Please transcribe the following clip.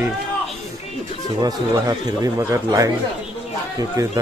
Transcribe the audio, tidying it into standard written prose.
सुबह सुबह है फिर भी मगर लाइन, क्योंकि।